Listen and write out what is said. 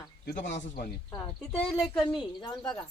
तिथं पण असंच पाणी. हा, तिथे लय कमी आहे, जाऊन बघा.